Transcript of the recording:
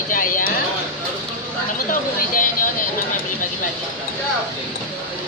Wijaya. Kamu tahu Bu Wijaya ini yang Mama beli pagi-pagi?